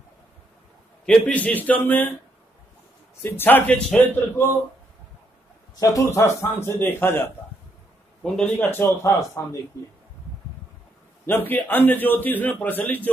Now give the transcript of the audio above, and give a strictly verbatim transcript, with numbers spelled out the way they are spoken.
KP system में शिक्षा के क्षेत्र को चतुर्थ स्थान से देखा जाता है, कुंडली का चौथा स्थान देखिए, जबकि अन्य ज्योतिष में प्रचलित।